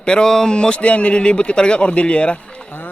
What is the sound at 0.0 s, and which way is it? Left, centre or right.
A man's voice, left.